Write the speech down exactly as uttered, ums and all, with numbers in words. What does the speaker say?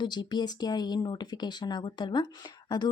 G P S T R ಏನು notification ಆಗುತ್ತಲ್ವ, ಅದು.